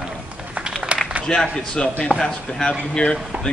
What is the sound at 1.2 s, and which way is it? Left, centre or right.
Speech, centre.